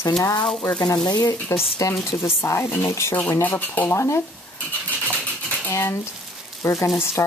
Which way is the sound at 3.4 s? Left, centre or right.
Left.